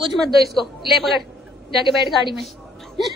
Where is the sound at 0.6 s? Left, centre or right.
Centre.